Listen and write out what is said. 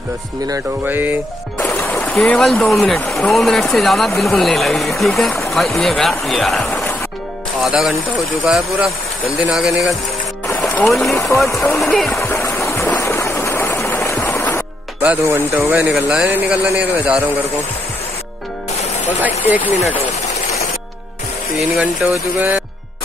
10 minute हो गई। केवल 2 मिनट, 2 मिनट से ज़्यादा बिल्कुल नहीं लगेगी, ठीक है भाई। ये गया, ये आया। आधा घंटा हो चुका है पूरा, जल्दी ना आगे निकल। Only for 2 minute. भाई 2 घंटे हो गए, निकलना है नहीं निकलना नहीं तो मैं जा रहा हूँ घर को। और भाई 1 मिनट हो, 3 घंटे हो चुके हैं।